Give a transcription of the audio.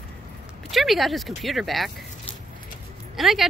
But Jeremy got his computer back. And I got